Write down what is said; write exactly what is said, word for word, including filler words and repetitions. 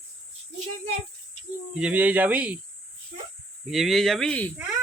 ভিজে ভিজেই যাবি? ভিজে ভিজেই যাবি?